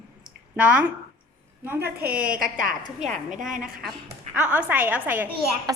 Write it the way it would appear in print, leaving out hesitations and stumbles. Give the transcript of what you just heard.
น้อง น้องจะเทกระจาดทุกอย่างไม่ได้นะครับ เอาใส่ เปียก เอา